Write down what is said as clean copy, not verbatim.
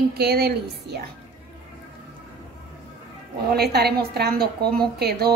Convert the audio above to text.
Qué delicia. Luego le estaré mostrando cómo quedó.